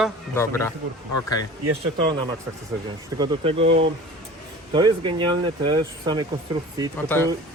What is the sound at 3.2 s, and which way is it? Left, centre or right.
Speech, centre.